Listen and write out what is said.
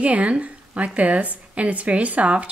Again, like this, and it's very soft.